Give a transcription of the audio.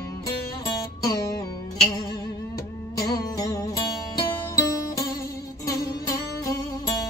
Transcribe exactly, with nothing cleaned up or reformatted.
(no speech)